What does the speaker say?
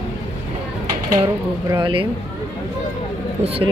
Дорогу убрали. После.